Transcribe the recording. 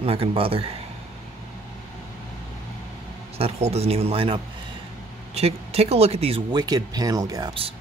I'm not going to bother. So that hole doesn't even line up. Take a look at these wicked panel gaps.